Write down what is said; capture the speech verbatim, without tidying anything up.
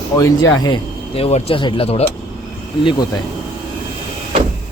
Oil जे आहे ते वरच्या साईडला थोडं लीक होत आहे.